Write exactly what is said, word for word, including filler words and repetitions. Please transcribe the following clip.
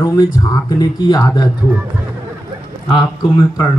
में झांकने की आदत हो। आपको मैं प्रणाम।